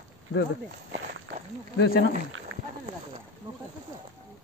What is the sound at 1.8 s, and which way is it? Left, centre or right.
Speech, left.